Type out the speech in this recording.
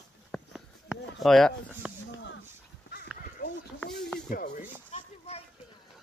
Oh yeah. Oh, to where are you going?